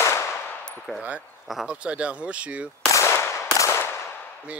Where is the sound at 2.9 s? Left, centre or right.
Left.